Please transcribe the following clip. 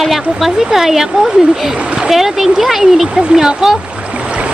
Kala ko kasi kaya ko. Pero thank you ha, iniligtas niyo ako.